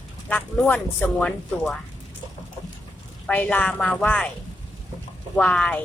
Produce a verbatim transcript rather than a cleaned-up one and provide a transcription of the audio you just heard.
รักนวลสงวนตัว ไปลามาไหว้ วาย